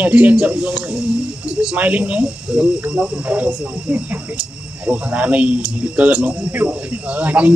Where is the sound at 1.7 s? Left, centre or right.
Right.